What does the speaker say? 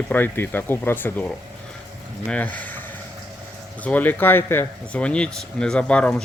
Пройти таку процедуру. Не зволікайте, дзвоніть, незабаром.